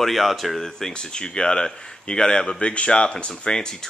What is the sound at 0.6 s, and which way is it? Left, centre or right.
Speech, centre.